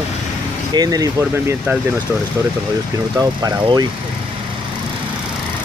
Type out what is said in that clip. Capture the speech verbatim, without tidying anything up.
En el informe ambiental de nuestro gestor Héctor Jorge Ospina Hurtado para hoy.